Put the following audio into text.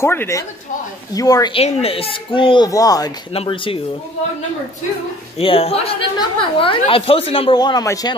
Recorded it. You are in school vlog number 2. School vlog number 2? Yeah. You posted number 1? I posted number 1 on my channel.